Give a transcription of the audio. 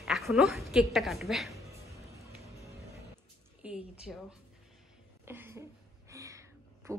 এখনো কেকটা কাটবে। এই যে।